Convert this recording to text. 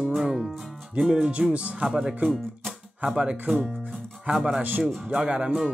Room. Give me the juice, hop out the coupe, hop out the coupe. How about I shoot? Y'all gotta move.